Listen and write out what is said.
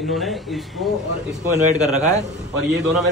इन्होंने इसको और इसको इनवाइट कर रखा है और ये दोनों मेरे।